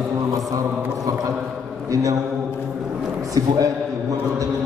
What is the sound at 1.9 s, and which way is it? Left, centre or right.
Speech, right.